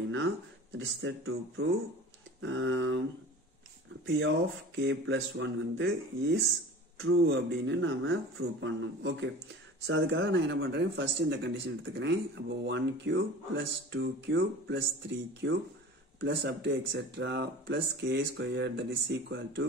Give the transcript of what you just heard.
அப்படின்னா, that is the to prove p of k plus 1 வந்து is true அப்படின்னு நாம ப்ரூவ் பண்ணணும். ஓகே, ஸோ அதுக்காக நான் என்ன பண்ணுறேன், ஃபஸ்ட்டு இந்த கண்டிஷன் எடுத்துக்கிறேன். அப்போ 1 cube plus 2 cube plus 3 cube plus up to etcetera plus k square, that is equal to.